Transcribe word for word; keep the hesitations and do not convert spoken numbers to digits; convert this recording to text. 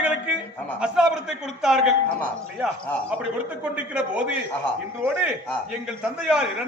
ஆமா. அஸ்தினாபுரத்தை கொடுத்தார்கள் ஆமா. இல்லையா? ஆ. அப்படி கொடுத்துக் கொண்டிருக்கிற போது ஆஹா. இன்றோடு ஆ. எங்கள் தந்தையார்.